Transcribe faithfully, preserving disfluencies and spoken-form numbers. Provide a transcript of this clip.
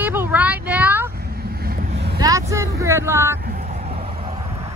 People right now, that's in gridlock.